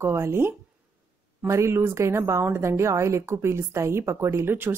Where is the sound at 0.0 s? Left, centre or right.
Right.